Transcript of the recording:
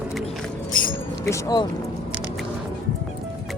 Fish on.